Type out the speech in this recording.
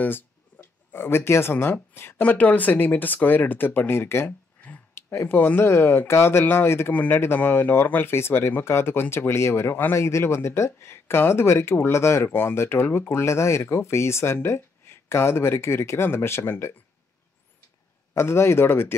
வித்தியாசம்தான். நம்ம 12 centimetre square எடுத்து பண்ணியிருக்கேன். இப்போ வந்து காதெல்லாம் இதுக்கு முன்னாடி நம்ம நார்மல் ஃபேஸ் வரையும்போது காது கொஞ்சம் வெளியே வரும். ஆனால் இதில் வந்துட்டு காது வரைக்கும் உள்ளதாக இருக்கும். அந்த 12க்குள்ளே தான் இருக்கும் ஃபேஸ் அண்டு காது வரைக்கும் இருக்கிற அந்த மெஷர்மெண்ட்டு. அதுதான் இதோட வித்தியாசம்.